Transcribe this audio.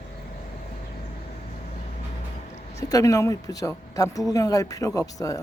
색감이 너무 이쁘죠? 단풍 구경 갈 필요가 없어요.